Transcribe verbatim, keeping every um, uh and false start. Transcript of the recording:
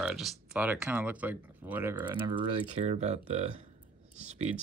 I just thought it kind of looked like whatever. I never really cared about the speed.